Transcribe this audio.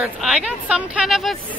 I got some kind of a